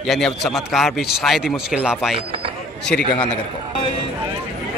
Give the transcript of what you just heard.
यानी अब चमत्कार भी शायद ही मुश्किल ला पाए श्री गंगानगर को।